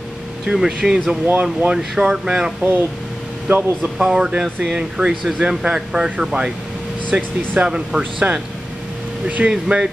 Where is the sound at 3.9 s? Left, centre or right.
Centre.